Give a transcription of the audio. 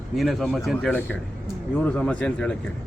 ನೀನೇ ಸಮಸ್ಯೆ ಅಂತ ಹೇಳಕ್ಕೆ ಹೇಳಿ, ಇವರು ಸಮಸ್ಯೆ ಅಂತ ಹೇಳಕ್ಕೆ ಹೇಳಿ.